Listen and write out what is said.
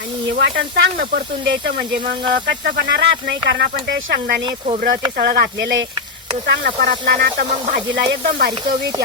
आणि हे वाटण चांगलं परतून द्यायचं, म्हणजे मग कच्चापणा राहत नाही, कारण आपण ते शेंगदाणे, खोबरं ते सगळं घातलेलं आहे. तो चांगला परतला ना तर मग भाजीला एकदम भारी चव येते.